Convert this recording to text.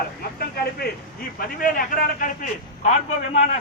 మొత్తం కలిపి ఈ 10,000 ఎకరాలు కలిపి కార్గో విమాన.